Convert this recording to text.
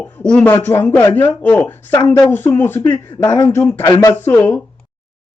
오마주한 거 아니야? 쌍다구 쓴 모습이 나랑 좀 닮았어.